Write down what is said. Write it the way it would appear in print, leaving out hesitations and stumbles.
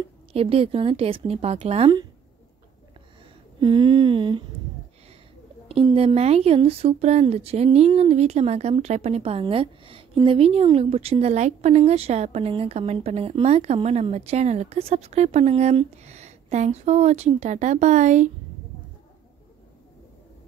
எப்படி இருக்குன்னு வந்து டேஸ்ட் பண்ணி பார்க்கலாம். இந்த மேகி வந்து சூப்பராக இருந்துச்சு. நீங்களும் வந்து வீட்டில் மறக்காமல் ட்ரை பண்ணி பாருங்கள். இந்த வீடியோ உங்களுக்கு பிடிச்சிருந்தா லைக் பண்ணுங்கள், ஷேர் பண்ணுங்கள், கமெண்ட் பண்ணுங்கள். மறக்காமல் நம்ம சேனலுக்கு சப்ஸ்கிரைப் பண்ணுங்கள். Thanks for வாட்சிங். டாட்டா, பாய்.